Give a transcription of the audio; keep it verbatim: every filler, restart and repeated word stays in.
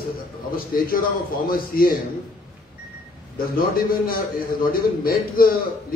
Of a stature of a former C M does not even have, has not even met the.